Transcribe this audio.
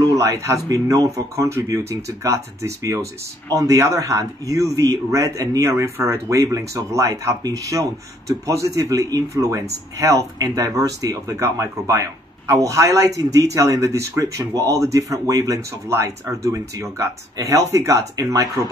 Blue light has been known for contributing to gut dysbiosis. On the other hand, UV, red and near-infrared wavelengths of light have been shown to positively influence health and diversity of the gut microbiome. I will highlight in detail in the description what all the different wavelengths of light are doing to your gut. A healthy gut and microbiome.